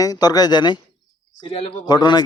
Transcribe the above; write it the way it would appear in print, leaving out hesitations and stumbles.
তরকারি দেয় নাই, ঘটনা।